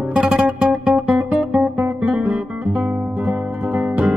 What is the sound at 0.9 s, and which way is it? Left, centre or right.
Guitar, right.